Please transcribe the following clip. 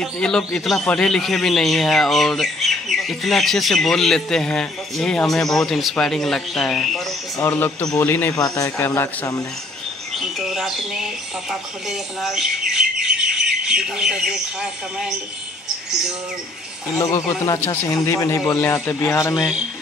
ये लोग इतना पढ़े लिखे भी नहीं है और इतना अच्छे से बोल लेते हैं, यही हमें बहुत इंस्पायरिंग लगता है। और लोग तो बोल ही नहीं पाता है कैमरा के सामने। हम तो रात में पापा खोले अपना वीडियो तो देखा, कमेंट जो इन लोगों को उतना अच्छा से हिंदी भी नहीं बोलने आते। बिहार में।